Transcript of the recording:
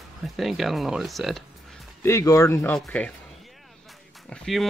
I think. I don't know what it said. B. Gordon, okay. A few